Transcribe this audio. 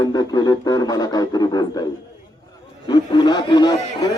बंद केले तर मला काहीतरी बोलता येईल. मी पुन्हा पुन्हा खूप.